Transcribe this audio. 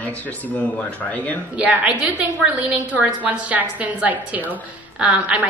Next year, see when we want to try again. Yeah, I do think we're leaning towards once Jaxton's like 2. I might.